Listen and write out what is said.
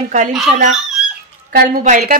कल इंशाल्लाह, कल मोबाइल का।